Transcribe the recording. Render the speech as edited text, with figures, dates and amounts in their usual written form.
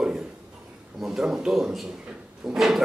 Como entramos todos nosotros. ¿Con qué entramos?